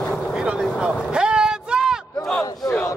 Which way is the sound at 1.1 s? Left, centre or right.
Centre.